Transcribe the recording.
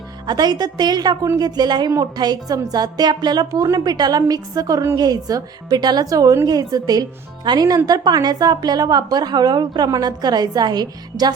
आता इथं तेल टाकून घेतलेलं आहे मोठा एक चमचा. ते आपल्याला पूर्ण पिठाला मिक्स करून घ्यायचं, पिठाला चोळून घ्यायचं तेल आणि नंतर पाण्याचा आपल्याला वापर हळूहळू प्रमाणात करायचा आहे. जास्त.